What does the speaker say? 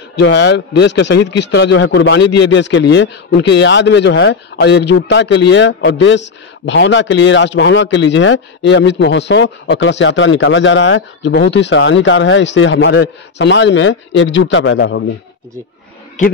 जो है देश के शहीद किस तरह जो है कुर्बानी दिए देश के लिए, उनके याद में जो है और एकजुटता के लिए और देश भावना के लिए, राष्ट्र भावना के लिए जो है ये अमृत महोत्सव और कलश यात्रा निकाला जा रहा है, जो बहुत ही सराहनीय कार्य है। इससे हमारे समाज में एकजुटता पैदा होगी। जी।